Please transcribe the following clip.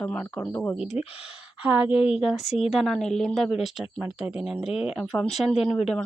ಮಾಡಿಕೊಂಡು ಹೋಗಿದ್ವಿ. ಹಾಗೆ ಈಗ ಸೀದಾ ನಾನು ಎಲ್ಲಿಂದ ವೀಡಿಯೋ ಸ್ಟಾರ್ಟ್ ಮಾಡ್ತಾಯಿದ್ದೀನಿ ಅಂದರೆ, ಫಂಕ್ಷನ್ದೇನು ವೀಡಿಯೋ.